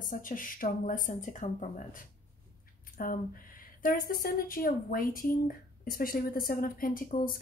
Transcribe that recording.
Such a strong lesson to come from it. There is this energy of waiting, especially with the Seven of Pentacles.